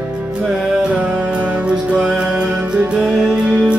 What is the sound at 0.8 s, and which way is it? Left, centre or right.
Music, centre.